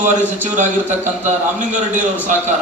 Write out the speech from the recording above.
ಸಚಿವರಾಗಿರ್ತಕ್ಕಂಥ ರಾಮಲಿಂಗಾರೆಡ್ಡಿ ಅವರ ಸಹಕಾರ.